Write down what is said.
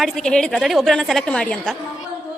ಮಾಡಿಸ್ಲಿಕ್ಕೆ ಹೇಳಿದ್ರು. ಅದರಲ್ಲಿ ಒಬ್ಬರನ್ನ ಸೆಲೆಕ್ಟ್ ಮಾಡಿ ಅಂತ.